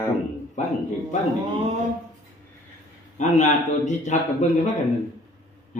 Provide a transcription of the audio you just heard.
ฟันถือฟันดีๆ อันน่ะตัวที่จับกับเบิ่งกันว่ากันนั่น